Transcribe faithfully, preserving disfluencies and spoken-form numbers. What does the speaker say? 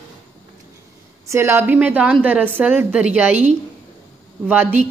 सैलाबी मैदान दरअसल दरियाई वादी।